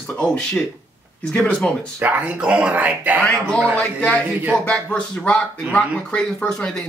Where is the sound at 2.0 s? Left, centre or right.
Right.